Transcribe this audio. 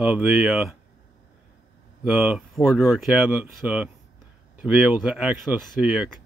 of the four-drawer cabinets to be able to access the